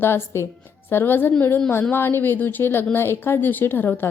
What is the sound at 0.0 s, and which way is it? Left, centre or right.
Speech, left.